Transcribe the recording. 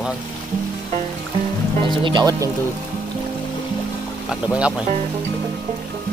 Hơn. Xuống cái chỗ ít dân cư bắt được con ốc này.